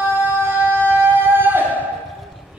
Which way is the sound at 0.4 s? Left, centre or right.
Right.